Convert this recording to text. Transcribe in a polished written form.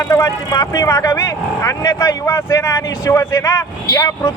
बांधवांची माफी मागावी, अन्यथा युवा सेना आणि शिवसेना या.